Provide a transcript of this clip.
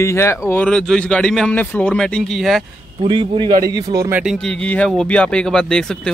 है। और जो इस गाड़ी में हमने फ्लोर मैटिंग की है, पूरी पूरी गाड़ी की फ्लोर मैटिंग की गई है, वो भी आप एक बार देख सकते।